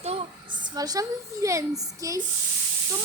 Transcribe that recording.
To z Warszawy Wileńskiej do